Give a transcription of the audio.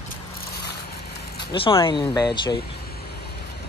This one ain't in bad shape.